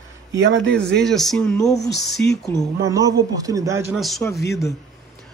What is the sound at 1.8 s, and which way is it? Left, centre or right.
Speech, left.